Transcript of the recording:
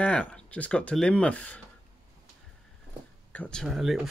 Out. Just got to Lynmouth. Got to our little